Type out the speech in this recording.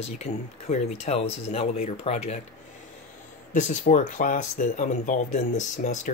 As you can clearly tell, this is an elevator project. This is for a class that I'm involved in this semester.